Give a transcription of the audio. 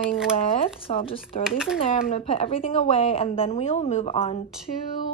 With. So I'll just throw these in there. I'm gonna put everything away and then we'll move on to